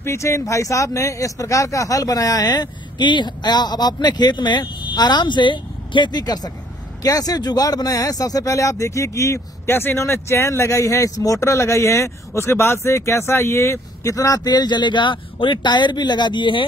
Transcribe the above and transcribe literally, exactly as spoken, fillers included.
पीछे इन भाई साहब ने इस प्रकार का हल बनाया है कि आप अपने खेत में आराम से खेती कर सकें। कैसे जुगाड़ बनाया है, सबसे पहले आप देखिए कि कैसे इन्होंने चैन लगाई है, इस मोटर लगाई है, उसके बाद से कैसा ये कितना तेल जलेगा और ये टायर भी लगा दिए हैं।